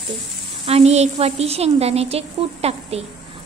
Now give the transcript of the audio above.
आणि 1 वाटी शेंगदाण्याचे कूट टाकते.